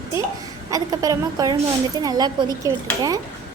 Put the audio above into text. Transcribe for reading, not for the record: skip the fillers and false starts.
அதுக்கப்புறமா குழம்பு வந்துட்டு நல்லா கொதிக்க விட்டுட்டேன்.